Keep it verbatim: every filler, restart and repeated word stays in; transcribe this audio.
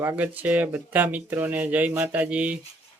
સ્વાગત છે બધા મિત્રોને, જય માતાજી.